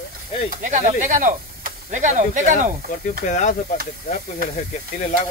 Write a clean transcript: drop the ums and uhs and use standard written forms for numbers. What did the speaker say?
Ey, Le ganó, le ganó. Le ganó, le ganó. Corté un pedazo para pues el que estile el agua.